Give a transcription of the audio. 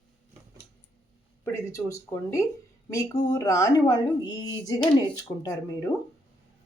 ఇప్పుడు ఇది చూసుకోండి, మీకు రాని వాళ్ళు ఈజీగా నేర్చుకుంటారు మీరు.